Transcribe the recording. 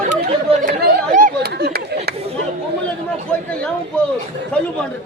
என்ன ஆகி போகுது? பொம்பளை எதுவுமே போயிட்டா ஏன் போ சொல்லு பண்றது?